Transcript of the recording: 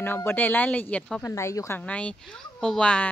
เนาะ บ่ได้รายละเอียดพอปานใดอยู่ข้างใน เพราะว่า